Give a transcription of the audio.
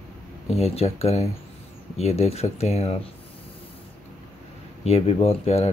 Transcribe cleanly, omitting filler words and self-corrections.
ये चेक करें, ये देख सकते हैं आप, ये भी बहुत प्यारा।